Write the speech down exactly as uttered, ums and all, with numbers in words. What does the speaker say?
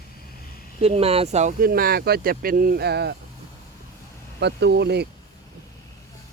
ขึ้นมาเสาขึ้นมาก็จะเป็นเอ่อ ประตูเหล็ก